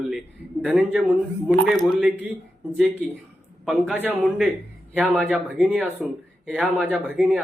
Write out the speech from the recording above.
धनंजय मुंडे बोलले की जे की पंकजा मुंडे ह्या माझ्या भगिनी असून ह्या माझ्या भगिनी.